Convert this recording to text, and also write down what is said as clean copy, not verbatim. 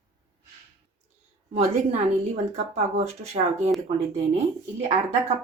ಮೊದಲಿಗೆ ನಾನಿಲ್ಲಿ ಒಂದು ಕಪ್ ಆಗುವಷ್ಟು ಶಾವಿಗೆ ಅಂದುಕೊಂಡಿದ್ದೇನೆ. ಇಲ್ಲಿ ಅರ್ಧ ಕಪ್.